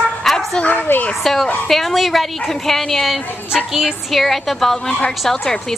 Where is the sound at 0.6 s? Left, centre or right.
Left.